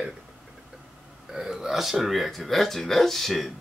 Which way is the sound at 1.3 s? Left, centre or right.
Centre.